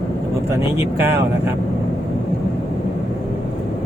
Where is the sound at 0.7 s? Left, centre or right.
Centre.